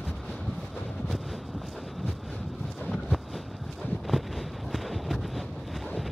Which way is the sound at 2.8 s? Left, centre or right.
Centre.